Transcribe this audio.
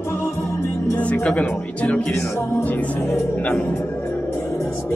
せっかくの一度きりの人生なので。